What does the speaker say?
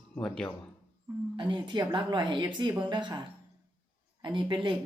งวดเดียว อันนี้เทียบหลักร้อยให้ FC เบิ่งเด้อค่ะ อันนี้เป็นเลข